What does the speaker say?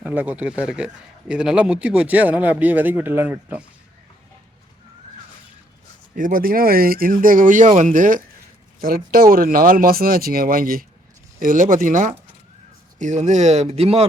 நல்லா கொத்து கொத்தாக இருக்குது. இது நல்லா முத்தி போச்சு, அதனால் அப்படியே விதைக்கி விட்டுடலான்னு விட்டோம். இது பார்த்திங்கன்னா இந்த கொய்யா வந்து கரெக்டாக ஒரு 4 மாதம் தான் ஆச்சுங்க வாங்கி. இதில் பார்த்திங்கன்னா இது வந்து திம்மா.